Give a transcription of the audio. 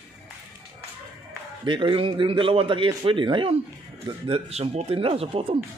Di ko yung dalawang tag-8 pwede na yun. Samputin na, samputin.